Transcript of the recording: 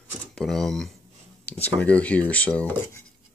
But it's going to go here, so.